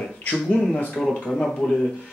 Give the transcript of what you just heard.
Чугунная сковородка, она более